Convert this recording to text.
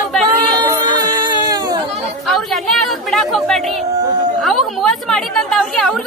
ಹೋಗ್ಬೇಡ್ರಿ, ಅವ್ರಿಗೆ ಅನ್ಯಾಯ ಆಗಕ್ ಬಿಡಾಕ್ ಹೋಗ್ಬೇಡ್ರಿ. ಅವಾಗ ಮೋಸ ಮಾಡಿದಂತ ಅವ್ರಿಗೆ.